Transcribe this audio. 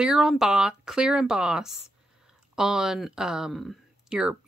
Clear emboss on your